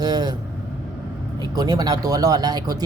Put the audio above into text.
ไอ้คนนี้มันเอาตัวรอดแล้วไอ้คนที่